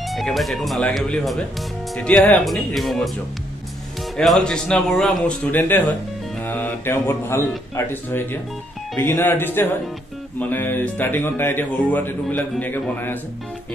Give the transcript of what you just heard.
একেবাৰে টেটু নালাগে বুলি ভাবে, তেতিয়াহে আপুনি ৰিমুভত যাওক। এয়া হ'ল তৃষ্ণা বৰুৱা, মোৰ ষ্টুডেণ্টে হয়। তেওঁ বহুত ভাল আৰ্টিষ্ট হয়, এতিয়া বিগিনাৰ আৰ্টিষ্টে হয়, মানে ষ্টাৰ্টিঙত তাই এতিয়া সৰু সুৰা টেটুবিলাক ধুনীয়াকৈ বনাই আছে।